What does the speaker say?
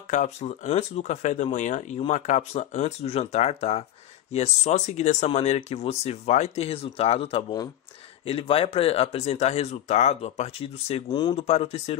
Cápsula antes do café da manhã e uma cápsula antes do jantar, tá? E é só seguir dessa maneira que você vai ter resultado, tá bom? Ele vai apresentar resultado a partir do segundo para o terceiro.